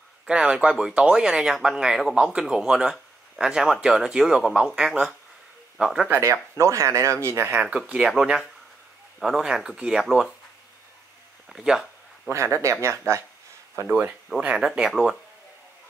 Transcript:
Cái này mình quay buổi tối nha anh em nha, ban ngày nó còn bóng kinh khủng hơn nữa. Ánh sáng mặt trời nó chiếu vô còn bóng ác nữa. Đó, rất là đẹp. Nốt hàn này em nhìn là hàn cực kỳ đẹp luôn nha. Đó, nốt hàn cực kỳ đẹp luôn. Thấy chưa? Nốt hàn rất đẹp nha. Đây, phần đuôi này, nốt hàn rất đẹp luôn.